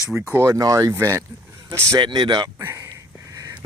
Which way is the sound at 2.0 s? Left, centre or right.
Right.